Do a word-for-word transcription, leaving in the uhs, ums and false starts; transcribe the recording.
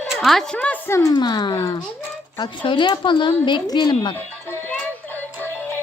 Açmasın mı? Bak şöyle yapalım. Bekleyelim bak.